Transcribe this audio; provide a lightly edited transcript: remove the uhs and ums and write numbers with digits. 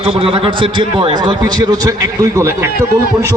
Ranaghat সেন্টিয়ান boys দল পিছিয়ে রয়েছে 1-2 গোলে, একটা গোল পরিশোধ।